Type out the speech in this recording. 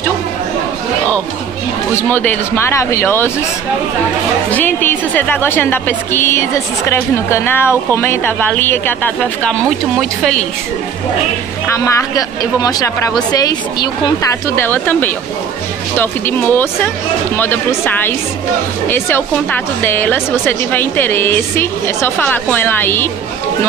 Ó, os modelos maravilhosos. Gente, se você tá gostando da pesquisa, se inscreve no canal, comenta, avalia, que a Tati vai ficar muito, muito feliz. A marca eu vou mostrar pra vocês e o contato dela também, ó. Toque de Moça, Moda Plus Size. Esse é o contato dela, se você tiver interesse, é só falar com ela aí no